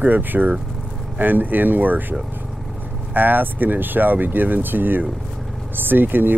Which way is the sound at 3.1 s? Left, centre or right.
Right.